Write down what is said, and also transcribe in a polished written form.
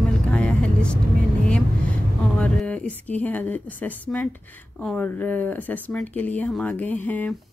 का आया है लिस्ट में नेम और इसकी है असेसमेंट, और असेसमेंट के लिए हम आ गए हैं।